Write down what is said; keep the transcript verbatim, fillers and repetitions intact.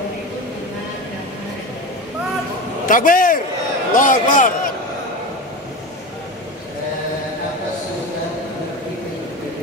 Takbir! Allahu Akbar.